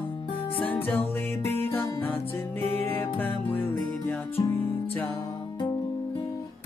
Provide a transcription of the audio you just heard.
စံကြောင်လေးပြီးကနာကျင်နေတဲ့ပန်းမွေလေးများကြွေကြ။